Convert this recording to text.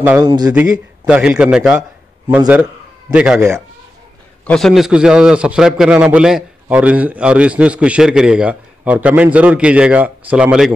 नामज़दगी दाखिल करने का मंजर देखा गया। कौसर न्यूज़ को ज़्यादा से ज़्यादा सब्सक्राइब करना ना भूलें और इस न्यूज़ को शेयर करिएगा और कमेंट ज़रूर कीजिएगा। अस्सलाम वालेकुम।